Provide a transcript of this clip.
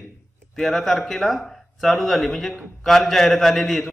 13 तारखेला चालू झाली, म्हणजे काल जाहिरात आलेली आहे.